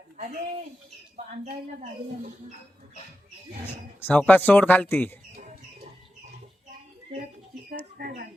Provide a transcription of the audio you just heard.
अरे, बांधायला गाडी आली. सावकाश सोड खालती. तिकच काय?